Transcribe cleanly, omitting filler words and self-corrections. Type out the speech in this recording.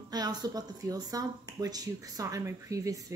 I also bought the fuel cell, which you saw in my previous video.